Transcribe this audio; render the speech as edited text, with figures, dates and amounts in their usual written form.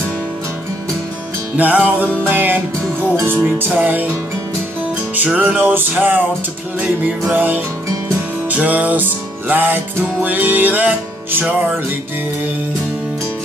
Now the man who holds me tight sure knows how to play me right, just like the way that Charlie did.